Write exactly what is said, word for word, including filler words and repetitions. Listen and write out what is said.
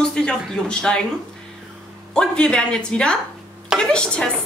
Musste ich auf die umsteigen. Und wir werden jetzt wieder Gewicht testen.